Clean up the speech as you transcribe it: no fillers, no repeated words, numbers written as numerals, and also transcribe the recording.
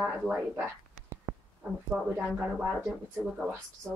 Out of labour, and we thought we'd hang on a while, didn't we, till we go hospital.